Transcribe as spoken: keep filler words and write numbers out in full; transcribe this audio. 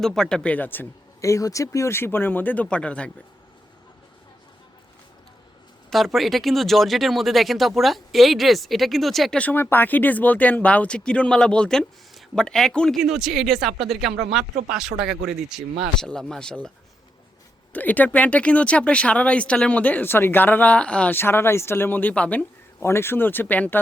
দোপাট্টা পেয়ে যাচ্ছেন। এই হচ্ছে পিওর শিপনের মধ্যে দোপাট্টা থাকবে। তারপর এটা কিন্তু জর্জেটের মধ্যে দেখেন তো আপুরা, এই ড্রেস এটা কিন্তু হচ্ছে একটা সময় পাখি ড্রেস বলতেন বা হচ্ছে কিরণমালা বলতেন, বাট এখন কিন্তু হচ্ছে এই ড্রেস আপনাদেরকে আমরা মাত্র পাঁচশো টাকা করে দিচ্ছি। মাশাল্লাহ মাশাল্লাহ। তো এটার প্যান্টটা কিন্তু হচ্ছে আপনার সারারা স্টাইলের মধ্যে, সরি গারারা সারারা স্টাইলের মধ্যেই পাবেন। অনেক সুন্দর হচ্ছে প্যান্টটা।